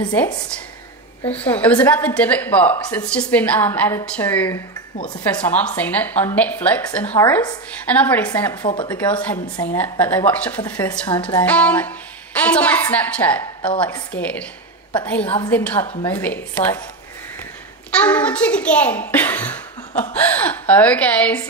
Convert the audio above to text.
Possessed? Possessed. It was about the Dybbuk box. It's just been added to, well, it's the first time I've seen it, on Netflix in horrors. And I've already seen it before, but the girls hadn't seen it. But they watched it for the first time today. And like, it's on my Snapchat. They were like scared. But they love them type of movies. Like, I want to watch it again. Okay.